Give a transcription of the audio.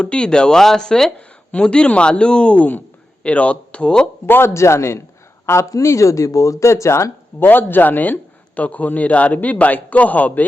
দেওয়া আছে মুদির মালুম, এর অর্থ বস জানেন। আপনি যদি বলতে চান বস জানেন, তখন এর আরবি বাক্য হবে।